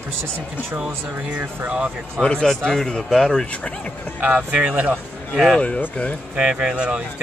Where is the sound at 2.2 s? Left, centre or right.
Centre.